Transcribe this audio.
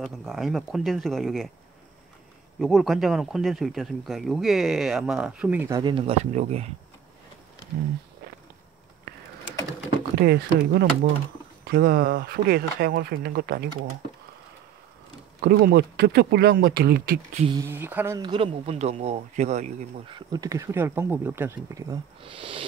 라든가 아니면 콘덴서가 요게 요걸 관장하는 콘덴서 있지 않습니까? 요게 아마 수명이 다 됐는 것 같습니다. 요게. 그래서 이거는 뭐 제가 수리해서 사용할 수 있는 것도 아니고, 그리고 뭐 접촉 불량 뭐 들릭 하는 그런 부분도 뭐 제가 이게 뭐 어떻게 수리할 방법이 없지 않습니까, 제가.